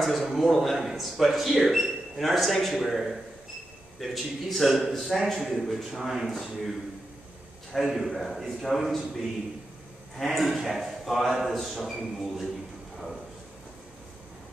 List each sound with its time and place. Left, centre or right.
0.0 s speech: centre
7.7 s speech: centre
10.1 s speech: centre